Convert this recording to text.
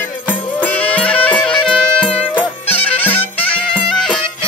(no speech)